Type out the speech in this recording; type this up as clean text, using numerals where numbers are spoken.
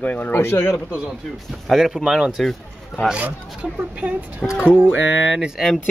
Going on already. Oh shit, I got to put those on too. I got to put mine on too. Alright. Comfort pants time. It's cool and it's empty.